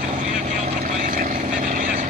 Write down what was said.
Aquí a otros países. Desde Goiás.